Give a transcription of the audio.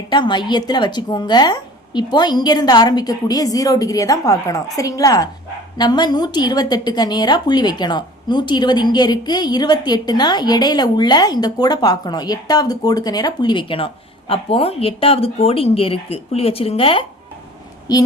கரெக்டாக மையத்தில் வச்சுக்கோங்க. இப்போ இங்கிருந்து ஆரம்பிக்கக்கூடிய 0 டிகிரியை தான் பார்க்கணும். சரிங்களா? நம்ம 128க்கு நேராக புள்ளி வைக்கணும். 120 இங்கே இருக்கு. 28னா இடையில உள்ள இந்த கோடை பார்க்கணும். எட்டாவது கோடுக்கு நேராக புள்ளி வைக்கணும். அப்போ எட்டாவது கோடு இங்கே இருக்கு, புள்ளி வச்சிருங்க.